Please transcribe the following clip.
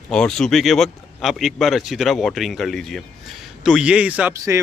और सुबह के वक्त आप एक बार अच्छी तरह वाटरिंग कर लीजिए। तो ये हिसाब से।